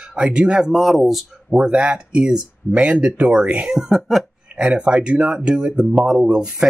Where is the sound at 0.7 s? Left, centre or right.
Centre.